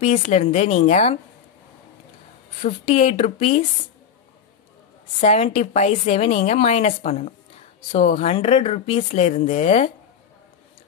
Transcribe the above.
ருபீஸ்லேருந்து நீங்கள் 58 ருபீஸ் 70 பைசேவை நீங்கள் மைனஸ் பண்ணணும். ஸோ 100 ருபீஸ்லேருந்து.